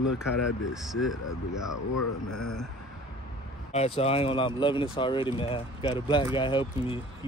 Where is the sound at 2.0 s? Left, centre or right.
Left.